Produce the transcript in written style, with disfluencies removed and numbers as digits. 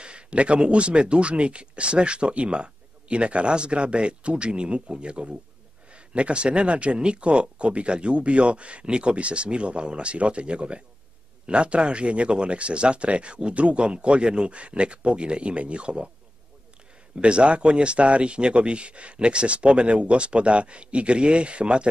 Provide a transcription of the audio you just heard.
Neka mu uzme dužnik sve što ima i neka razgrabe tuđini muku njegovu. Neka se ne nađe niko ko bi ga ljubio, niko bi se smilovao na sirote njegove. Natražje njegovo nek se zatre, u drugom koljenu nek pogine ime njihovo. Bezakonje starih njegovih nek se spomene u Gospoda i grijeh mater.